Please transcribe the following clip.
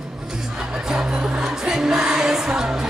I'm a couple hundred miles from.